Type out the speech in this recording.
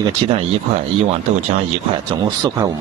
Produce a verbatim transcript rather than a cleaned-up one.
一个鸡蛋一块，一碗豆浆一块，总共四块五。